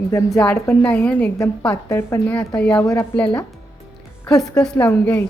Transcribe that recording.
एकदम जाड पण नाही आणि एकदम पातळ पण नाही. आता यावर आपल्याला खसखस लावून घ्यायची.